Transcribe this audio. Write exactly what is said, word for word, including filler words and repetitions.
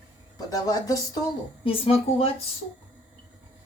Подавати до столу і смакувати суп.